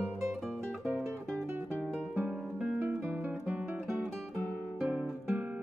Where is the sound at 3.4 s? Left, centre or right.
Centre.